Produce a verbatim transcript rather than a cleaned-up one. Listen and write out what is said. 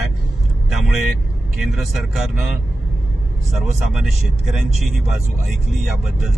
त्यामुळे केंद्र सरकारनं सर्वसामान्य शेतकऱ्यांची ही बाजू ऐकली याबद्दल.